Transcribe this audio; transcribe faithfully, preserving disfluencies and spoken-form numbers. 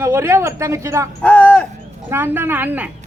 ஒரே ஒரு தங்கச்சி தான். நான் தானே அண்ணன்.